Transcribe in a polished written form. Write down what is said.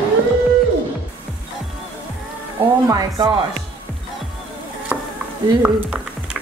Oh my gosh.